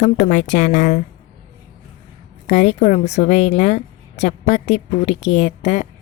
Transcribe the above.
Welcome to my channel. கறி குழம்பு சுவையில் சப்பாத்தி பூரிக்கு ஏற்ற.